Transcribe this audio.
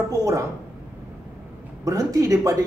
Orang berhenti daripada.